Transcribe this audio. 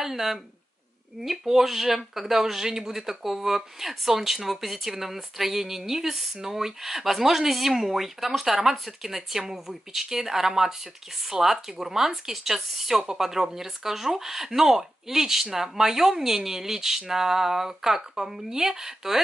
Не позже, когда уже не будет такого солнечного позитивного настроения, не весной, возможно, зимой, потому что аромат все-таки на тему выпечки, аромат все-таки сладкий, гурманский. Сейчас все поподробнее расскажу, но лично мое мнение, лично как по мне, то